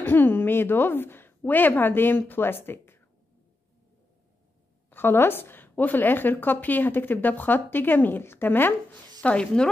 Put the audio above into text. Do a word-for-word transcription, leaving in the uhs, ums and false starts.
made of وبعدين بلاستيك. خلاص، وفي الآخر copy، هتكتب ده بخط جميل. تمام. طيب نروح.